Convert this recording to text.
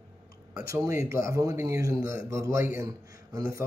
It's only like I've only been using the lighting and the